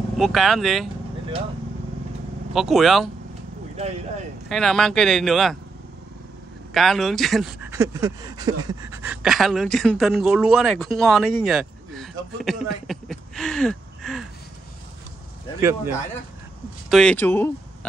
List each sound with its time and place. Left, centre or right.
0.2 s speech: centre
2.5 s speech: centre
3.7 s speech: centre
4.5 s speech: centre
6.7 s speech: centre
15.6 s speech: centre